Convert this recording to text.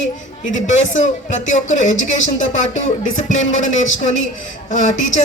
ఇది బేసు. ప్రతి ఒక్కరు ఎడ్యుకేషన్తో పాటు డిసిప్లిన్ కూడా నేర్చుకొని టీచర్స్.